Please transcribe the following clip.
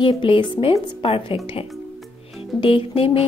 ये placements perfect है। देखने में।